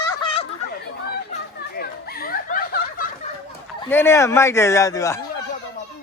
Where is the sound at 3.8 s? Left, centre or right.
Centre.